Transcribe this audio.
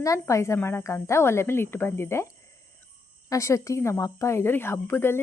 ನಾನು ಪಾಯಸ ಮಾಡೋಕ್ಕಂತ ಒಲೆ ಮೇಲೆ ಇಟ್ಟು ಬಂದಿದ್ದೆ. ಅಷ್ಟೊತ್ತಿಗೆ ನಮ್ಮ ಅಪ್ಪ ಇದ್ದರು. ಈ ಹಬ್ಬದಲ್ಲಿ.